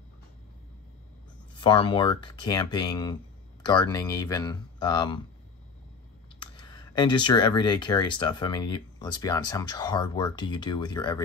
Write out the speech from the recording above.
Farm work, camping, gardening even, and just your everyday carry stuff. I mean, let's be honest, how much hard work do you do with your everyday